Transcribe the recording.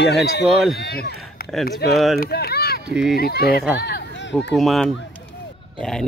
Ya, handsball. Handsball di daerah hukuman. Ya, ini.